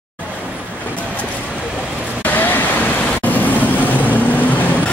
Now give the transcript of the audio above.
(no speech)